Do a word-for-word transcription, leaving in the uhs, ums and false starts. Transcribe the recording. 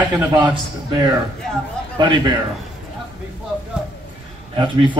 Jack in the Box Bear, Buddy Bear. Have to be fluffed up. Have to be.